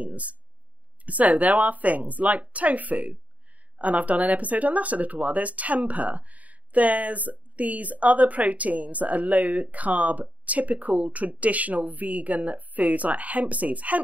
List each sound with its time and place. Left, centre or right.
0.0 s speech: right